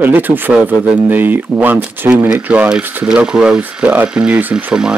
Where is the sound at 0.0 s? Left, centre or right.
Right.